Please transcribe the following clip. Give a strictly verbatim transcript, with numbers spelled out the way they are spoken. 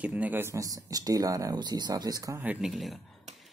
कितने का इसमें स्टील आ रहा है, उसी हिसाब से इसका हाइट निकलेगा।